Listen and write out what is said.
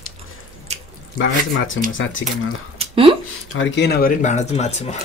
भाँडा चाहिँ माझ्छु म साँच्चीकै ल। अरू केही नगरे पनि भाँडा चाहिँ माझ्छु म।